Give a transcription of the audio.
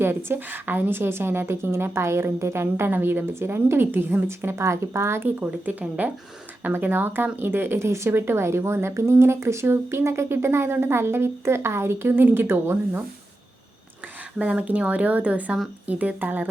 വിചാരിച്ച് അതിനുശേഷം അതിനകത്തേക്ക് ഇങ്ങനെ പയറിന്റെ രണ്ടെണ്ണം വീതം വെച്ച്, രണ്ട് വിത്ത് വീതം വെച്ച് ഇങ്ങനെ പാകി പാകി കൊടുത്തിട്ടുണ്ട്. നമുക്ക് നോക്കാം ഇത് രക്ഷപ്പെട്ട് വരുമോ എന്ന്. പിന്നെ ഇങ്ങനെ കൃഷി വകുപ്പിൽ നിന്നൊക്കെ കിട്ടുന്നതായതുകൊണ്ട് നല്ല വിത്ത് ആയിരിക്കും എന്ന് എനിക്ക് തോന്നുന്നു. അപ്പോൾ നമുക്കിനി ഓരോ ദിവസം ഇത് തളർന്ന്.